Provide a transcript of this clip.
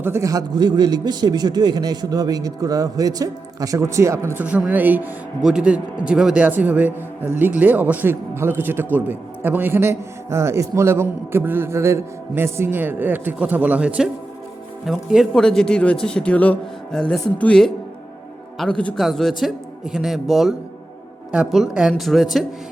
কোথা থেকে হাত ঘুরিয়ে ঘুরিয়ে লিখবে সে বিষয়টিও এখানে সুন্দরভাবে ইঙ্গিত করা হয়েছে। আশা করছি আপনাদের ছোটো সময়রা এই বইটিতে যেভাবে দেওয়া আছে সেভাবে লিখলে অবশ্যই ভালো কিছু একটা করবে। এবং এখানে স্মল এবং ক্যাপিটাল লেটারের ম্যাচিংয়ের একটি কথা বলা হয়েছে। এবং এরপরে যেটি রয়েছে সেটি হলো লেসন 2-এ আরও কিছু কাজ রয়েছে। এখানে বল, অ্যাপল, অ্যান্ড রয়েছে।